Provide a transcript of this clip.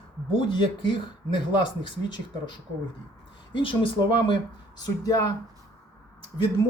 Будь-яких негласних слідчих та розшукових дій. Іншими словами, суддя відмовив.